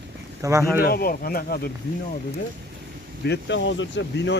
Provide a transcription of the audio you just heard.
Mahalla. Bino bor, qanaqadir bino dedi. Bu yerda hozircha bino.